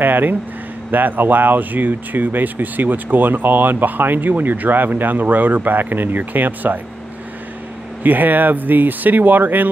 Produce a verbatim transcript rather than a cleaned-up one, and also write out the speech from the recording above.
Adding. That allows you to basically see what's going on behind you when you're driving down the road or backing into your campsite. You have the city water inlet.